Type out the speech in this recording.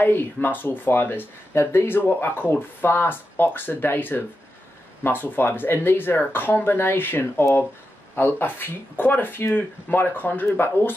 A muscle fibers. Now these are what are called fast oxidative muscle fibers, and these are a combination of quite a few mitochondria, but also